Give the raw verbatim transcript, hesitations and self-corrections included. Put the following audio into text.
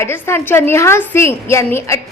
राजस्थानच्या निहाल सिंग यांनी.